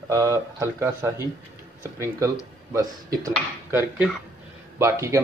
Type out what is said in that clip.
हल्का सा ही स्प्रिंकल, बस इतना करके बाकी का।